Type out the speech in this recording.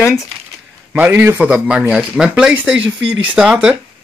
Maar in ieder geval, dat maakt niet uit. Mijn PlayStation 4 die staat er.